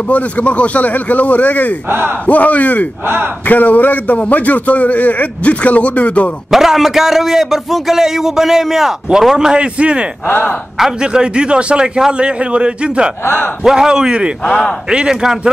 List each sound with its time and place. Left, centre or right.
0.1 s speech: left
1.9 s speech: right
2.2 s a man's voice: left
6.5 s a man's voice: centre
9.6 s a man's voice: right
10.2 s speech: left
11.0 s a man's voice: centre
13.2 s speech: left
13.7 s a man's voice: centre
14.4 s a man's voice: left
14.9 s a man's voice: centre